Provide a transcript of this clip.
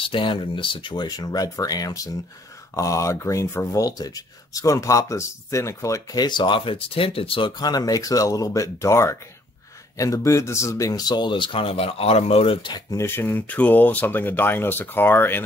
Standard in this situation, red for amps and green for voltage. Let's go ahead and pop this thin acrylic case off. It's tinted, so it kind of makes it a little bit dark. And the boot, this is being sold as kind of an automotive technician tool, something to diagnose a car, and